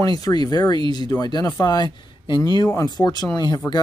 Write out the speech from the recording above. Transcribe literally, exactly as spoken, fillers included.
twenty-three, very easy to identify. And you, unfortunately, have forgotten.